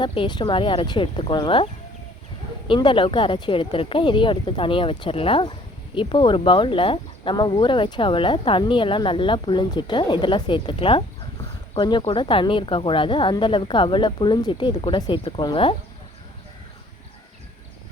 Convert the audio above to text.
Paste மாதிரி அரைச்சி எடுத்துக்கோங்க. இந்த அளவுக்கு அரைச்சி எடுத்துருக்கேன். இதையும் எடுத்து தனியாக வச்சிடலாம். இப்போது ஒரு பவுலில் நம்ம ஊற வச்ச அவலை தண்ணியெல்லாம் நல்லா புழிஞ்சிட்டு இதெல்லாம் சேர்த்துக்கலாம். கொஞ்சம் கூட தண்ணி இருக்கக்கூடாது. அந்தளவுக்கு அவலை புழிஞ்சிட்டு இது கூட சேர்த்துக்கோங்க.